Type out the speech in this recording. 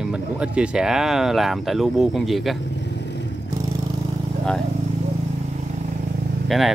Mình cũng ít chia sẻ làm tại lu bu công việc á. Rồi. Cái này.